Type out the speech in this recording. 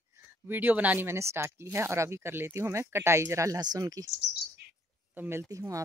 Video बनानी मैंने start की है। और अभी कर लेती हूँ मैं कटाई ज़रा लहसुन की, तो मिलती हूँ आप।